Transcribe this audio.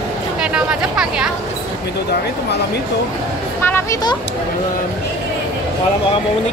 Kayak nama Jepang ya. Midodare itu malam itu. Malam itu? Malam orang mau menikah.